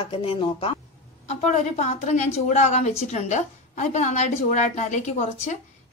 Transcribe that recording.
ആക്കുന്നതെന്ന് നോക്കാം. അപ്പോൾ ഒരു പാത്രം ഞാൻ ചൂടാകാൻ വെച്ചിട്ടുണ്ട്. അതിപ്പോൾ നന്നായിട്ട് ചൂടായിട്ട് അതിലേക്ക് കുറച്ച്